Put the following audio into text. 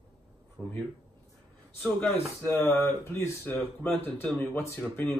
From here. So guys, please comment and tell me what's your opinion.